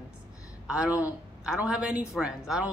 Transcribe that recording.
I don't have any friends. I don't